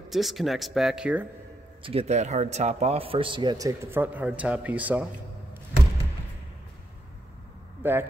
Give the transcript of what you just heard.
Disconnects back here to get that hard top off. First, you got to take the front hard top piece off. Back